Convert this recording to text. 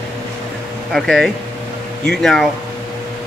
Okay. You now.